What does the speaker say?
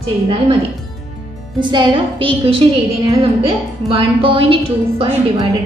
ചെയ്താൽ മതി. മനസ്സിലായല്ലോ? ഈ ഇക്വേഷൻ ചെയ്ത് കഴിഞ്ഞാൽ നമുക്ക് 1.25 ഡിവൈഡഡ്.